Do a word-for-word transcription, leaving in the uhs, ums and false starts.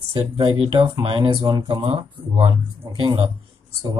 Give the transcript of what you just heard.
Set bracket of minus one comma one, ஓகேங்களா? So.